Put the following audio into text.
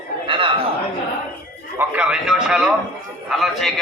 ఒక్క 2 నిమిషాలు అలా చేయకండి.